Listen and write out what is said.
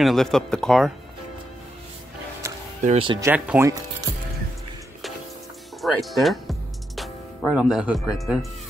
Gonna lift up the car. There is a jack point right there, right on that hook right there.